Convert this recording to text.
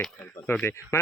Okay. మన.